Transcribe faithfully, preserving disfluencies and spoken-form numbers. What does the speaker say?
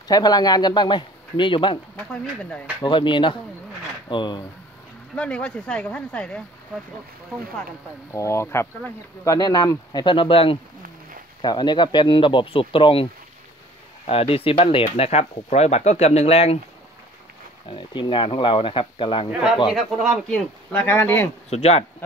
ใช้พลังงานกันบ้างไหม มีอยู่บ้าง บ่ค่อยมีปานใด ไม่ค่อยมีเนาะ เออ นั่นนี่ว่าสิใส่กับพันใส่เด้ว่าสิคงฝากกันไป อ๋อครับ กำลังเฮ็ดอยู่ ก็แนะนำให้เพื่อนมาเบิง อืม ครับ อันนี้ก็เป็นระบบสูบตรง ดี ซี brushless นะครับ หกร้อย วัตต์ก็เกือบหนึ่งแรงอันนี้ทีมงานของเรานะครับกำลังประกอบ ครับคุณภาพจริงราคากันเอง สุดยอด